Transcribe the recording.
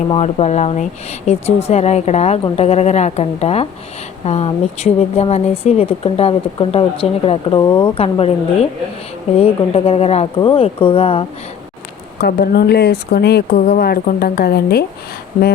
మామిడి పళ్ళు అవని. ఇది చూసారా, ఇక్కడ గుంటగరగరాకంట. మీకు చూపిద్దామనేసి వెతుక్కుంటా వెతుక్కుంటా వచ్చాను. ఇక్కడ ఎక్కడో కనబడింది. ఇది గుంటగరగరాకు. ఎక్కువగా కొబ్బరి నూనెలో వేసుకొని ఎక్కువగా వాడుకుంటాం కదండి. మేము.